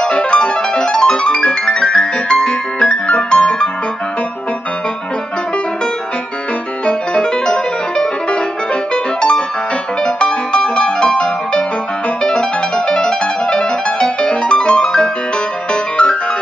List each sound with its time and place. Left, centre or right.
0.0 s music: left
6.9 s music: left